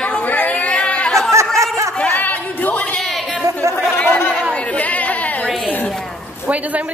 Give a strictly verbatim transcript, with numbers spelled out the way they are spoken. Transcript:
Girl, you doing it? Wait a minute, wait a minute. Yes. Wait, does anybody